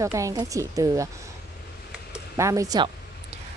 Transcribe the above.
Cho các anh các chị từ 30 chậu.